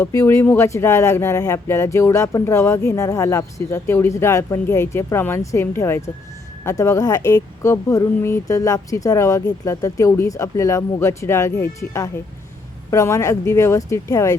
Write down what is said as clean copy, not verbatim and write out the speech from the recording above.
पिवळी मुगाची डाळ लागणार आहे आपल्याला. जेवढा आपण रवा घेणार हा लापसीचा तेवढीच डाळ पण घ्यायची, प्रमाण सेम ठेवायचं. आता बघा, हा 1 कप भरून मी इथं लापसीचा रवा घेतला तर तेवढीच आपल्याला मुगाची डाळ घ्यायची आहे. प्रमाण अगदी व्यवस्थित ठेवायचं.